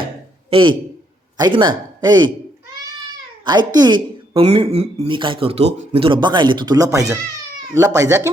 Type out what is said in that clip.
ए, ऐक ना, ए, ऐक की. मग मी काय करतो, मी तुला बघायला येतो, तू लपायचा लपायचा की.